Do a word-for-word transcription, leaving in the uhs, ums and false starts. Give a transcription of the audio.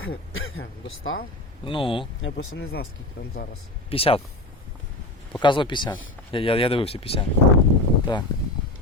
До ста? Ну, Я просто не знаю, скільки там зараз. п'ятдесят. Показував п'ятдесят. Я, я, я дивився п'ятдесят. Так.